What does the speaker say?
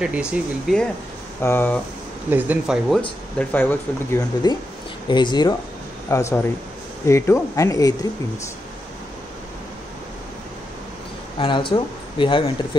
DC will be less than 5 volts. That 5 volts will be given to the A2 and A3 pins. And also we have interface.